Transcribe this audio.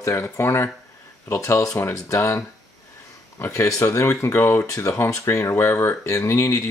There in the corner. It'll tell us when it's done. Okay, so then we can go to the home screen or wherever, and then you need to